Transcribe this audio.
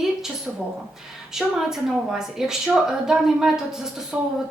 І часового. Що мається на увазі? Якщо даний метод застосовувати